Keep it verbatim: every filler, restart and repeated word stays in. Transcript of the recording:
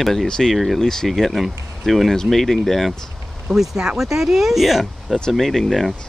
But you see, you're, at least you're getting him doing his mating dance. Oh, is that what that is? Yeah, that's a mating dance.